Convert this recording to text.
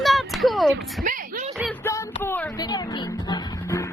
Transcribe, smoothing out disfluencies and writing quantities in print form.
Not cooked. This is done for.